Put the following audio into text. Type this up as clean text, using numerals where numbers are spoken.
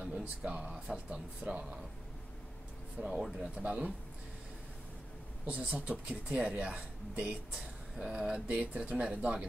De ønska feltene fra ordretabellen. Og så har jeg satt opp kriteriet date. Date returnerer dagen.